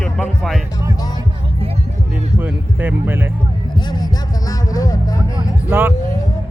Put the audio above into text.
จุดบั้งไฟ ดินปืนเต็มไปเลยเนาะ.